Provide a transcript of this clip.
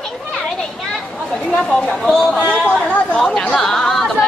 警車啊！你哋而家阿 Sir 點解放人啊？放人啦，放人啊！咁樣。